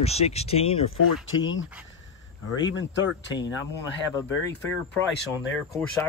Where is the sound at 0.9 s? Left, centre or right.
Left.